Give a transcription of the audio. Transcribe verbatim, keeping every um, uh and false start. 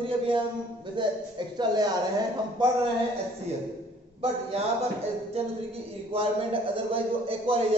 अभी हम वैसे एक्स्ट्रा ले आ रहे हैं, हम पढ़ रहे हैं H C L, but यहाँ पर H N O three की रिक्वायरमेंट है, अदरवाइज वो एक्वा।